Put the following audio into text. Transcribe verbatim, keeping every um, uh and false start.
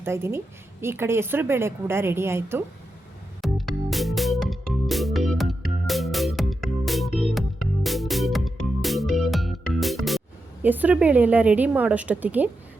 ಇದ್ದೀನಿ. ಈ ಕಡೆ ಹೆಸರುಬೇಳೆ ಕೂಡ ರೆಡಿ ಆಯಿತು. ಹೆಸರುಬೇಳೆ ಎಲ್ಲ ರೆಡಿ ಮಾಡೋಷ್ಟೊತ್ತಿಗೆ.